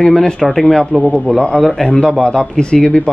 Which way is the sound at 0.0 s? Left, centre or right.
Centre.